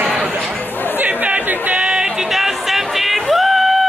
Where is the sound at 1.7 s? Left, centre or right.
Centre.